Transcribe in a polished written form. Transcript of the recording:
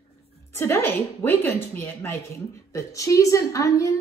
Today we're going to be making the cheese and onion